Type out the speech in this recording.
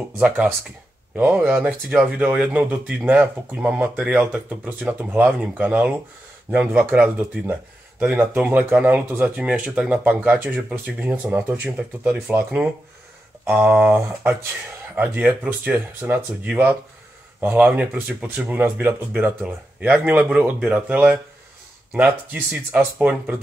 Zakázky. Jo, já nechci dělat video jednou do týdne a pokud mám materiál, tak to prostě na tom hlavním kanálu dělám dvakrát do týdne. Tady na tomhle kanálu to zatím je ještě tak na pankáče, že prostě když něco natočím, tak to tady flaknu a ať je prostě se na co dívat a hlavně prostě potřebuju nazbírat odběratele. Jakmile budou odběratele, nad 1000 aspoň, protože